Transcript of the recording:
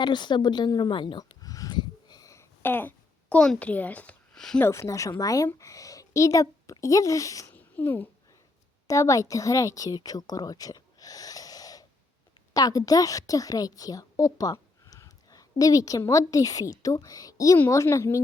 Зараз все буде нормально. Countries знов нажимаємо. І да, я ж, ну, давайте Грецію цю, коротше. Так, де ж ця Греція? Опа. Дивіться, мод дефіту, і можна змінити.